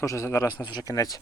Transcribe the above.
Вже зараз у нас вже кінець.